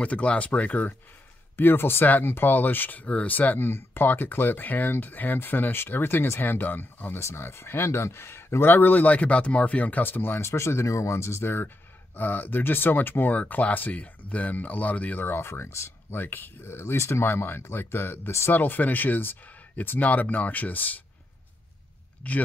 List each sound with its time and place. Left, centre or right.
0.0 s speech: left
7.2 s speech: left
10.5 s speech: left
15.2 s speech: left
17.2 s speech: left
22.2 s speech: left